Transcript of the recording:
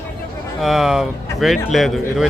Wait లేదు. 20.